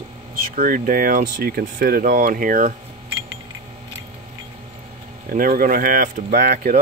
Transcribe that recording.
Screwed down so you can fit it on here. And then we're going to have to back it